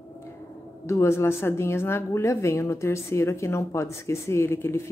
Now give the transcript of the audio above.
Duas laçadinhas na agulha, venho no terceiro aqui, não pode esquecer ele, que ele fica.